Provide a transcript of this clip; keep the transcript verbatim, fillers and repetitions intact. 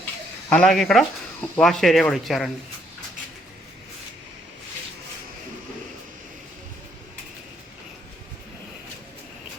అలాగే ఇక్కడ wash area కూడా ఇచ్చారండి.